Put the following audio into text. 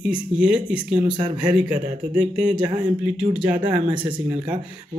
ये इसके अनुसार वेरी कर रहा है। तो देखते हैं जहाँ एम्पलीट्यूड ज़्यादा है मैसेज सिग्नल का।